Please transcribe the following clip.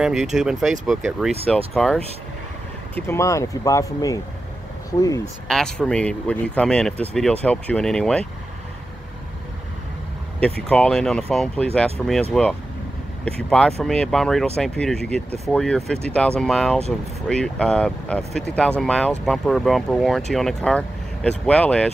YouTube, and Facebook at Reese Sells Cars. Keep in mind, if you buy from me, please ask for me when you come in if this video's helped you in any way. If you call in on the phone, please ask for me as well. If you buy from me at Bommarito St. Peter's, you get the 4-year, 50,000 miles of free, 50,000 miles bumper-to-bumper warranty on the car, as well as